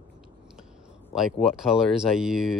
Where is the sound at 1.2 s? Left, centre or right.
Centre.